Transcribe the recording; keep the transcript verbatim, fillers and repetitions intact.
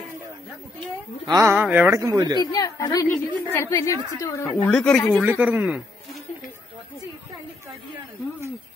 ആ ആ എവിടേക്കും പോയില്ല. ചിലപ്പോ എന്നെ ഇടിച്ചിട്ട് ഉള്ളിക്കറിക്കും, ഉള്ളിക്കറി നിന്നു.